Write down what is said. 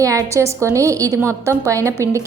Add చేసుకొని ఇది మొత్తం పైన పిండికి.